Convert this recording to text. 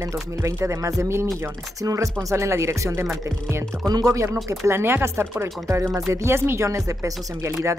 En 2020 de más de 1,000 millones, sin un responsable en la dirección de mantenimiento, con un gobierno que planea gastar por el contrario más de 10 millones de pesos en vialidad.